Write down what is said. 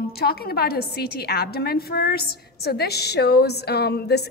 Talking about his CT abdomen first, so this shows this